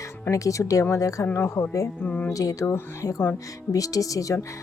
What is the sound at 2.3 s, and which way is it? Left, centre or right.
Speech, left.